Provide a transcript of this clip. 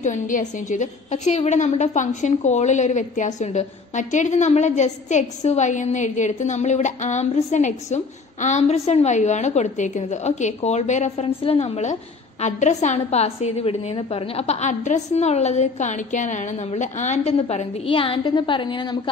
20 assign ചെയ്തു. പക്ഷേ ഇവിടെ നമ്മുടെ ഫംഗ്ഷൻ കോളിൽ ഒരു വ്യത്യാസമുണ്ട്. മറ്റേടത്ത് നമ്മൾ just X Y എന്ന് എഴുതിയെടുത്ത് നമ്മളിവിടെ ആംബ്രിസൺ എക്സും ആംബ്രിസൺ വൈയും ആണ് കൊടുത്തേക്കുന്നത്. Okay, call by റെഫറൻസിൽ നമ്മൾ അഡ്രസ്സ് ആണ് പാസ് ചെയ്ത് വിടുന്നതെന്ന് പറഞ്ഞു. അപ്പോൾ അഡ്രസ്സ് എന്നുള്ളത് കാണിക്കാനാണ് നമ്മൾ ആൻഡ് എന്ന് പറയുന്നത്. ഈ ആൻഡ് എന്ന് പറയുന്നതിനെ നമുക്ക്